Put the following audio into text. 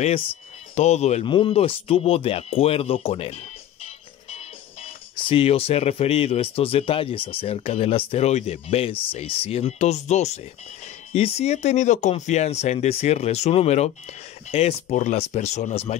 Vez, todo el mundo estuvo de acuerdo con él. Si os he referido estos detalles acerca del asteroide B612 y si he tenido confianza en decirles su número, es por las personas mayores.